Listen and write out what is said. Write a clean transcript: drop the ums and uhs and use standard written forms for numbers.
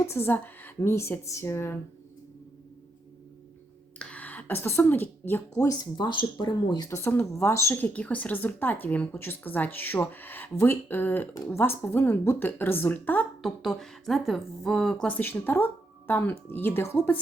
Це за місяць? Стосовно якоїсь вашої перемоги, стосовно ваших якихось результатів, я вам хочу сказати, що у вас повинен бути результат. Тобто, знаєте, в класичний таро там їде хлопець.